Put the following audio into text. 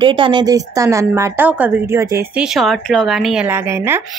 అనేది ఇస్తానన్నమాట, ఒక వీడియో చేసి షార్ట్లో కానీ ఎలాగైనా.